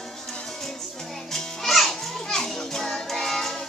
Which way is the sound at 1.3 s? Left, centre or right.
Centre.